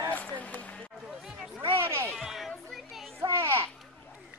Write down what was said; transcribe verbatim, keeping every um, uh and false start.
Ready, set.